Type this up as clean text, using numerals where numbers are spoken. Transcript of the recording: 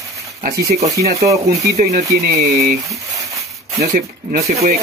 Así se cocina todo juntito y no tiene... No se puede.